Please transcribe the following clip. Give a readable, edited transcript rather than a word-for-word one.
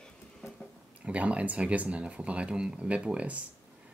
Wir haben eins vergessen in der Vorbereitung, WebOS.